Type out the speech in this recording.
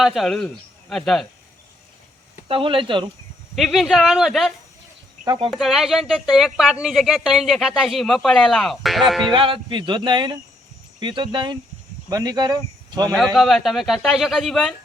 ચડું અધર. તો હું લઈ ચરું? ટિફિન ચડવાનું અધર. તો કોક ચડાય છે ને તો એક પાર્ટની જગ્યાએ ત્રણ દેખાતા છે, એમાં પડેલા. અરે પીવાનો જ પીધો જ નહીં ને, પીતો જ નહીં ને. બંધ કર્યો 6 મહિના. મને ખબર તમે કરતા છો કદી બંધ?